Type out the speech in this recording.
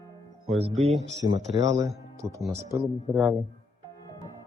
ОСБ, всі матеріали. Тут у нас пиломатеріали.